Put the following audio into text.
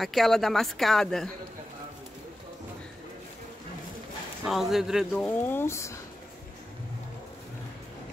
Aquela damascada. Ó, os edredons.